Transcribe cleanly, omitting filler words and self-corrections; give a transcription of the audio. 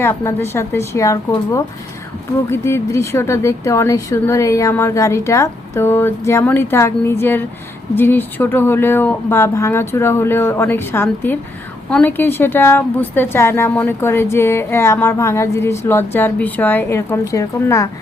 আপনাদের সাথে শেয়ার করব। প্রকৃতির দৃশ্যটা দেখতে অনেক সুন্দর। এই আমার গাড়িটা তো যেমনই থাক, নিজের জিনিস ছোট হলেও বা ভাঙাচোরা হলেও অনেক শান্তির। অনেকেই সেটা বুঝতে চায় না, মনে করে যে আমার ভাঙা জিনিস লজ্জার বিষয়, এরকম সেরকম না।